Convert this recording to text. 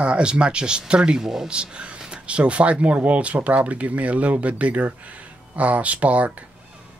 as much as 30 volts. So 5 more volts will probably give me a little bit bigger spark.